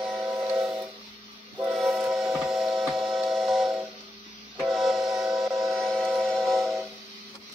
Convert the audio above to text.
(no speech)